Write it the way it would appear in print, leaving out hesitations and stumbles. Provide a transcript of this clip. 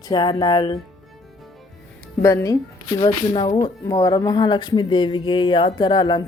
Channel. ಬನ್ನಿ, ಇವತ್ತು ನಾವು ವರಮಹಾಲಕ್ಷ್ಮಿ ದೇವಿಗೆ ಯಾವ ಥರ.